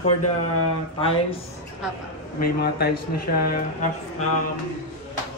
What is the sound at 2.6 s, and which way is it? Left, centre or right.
Speech, left.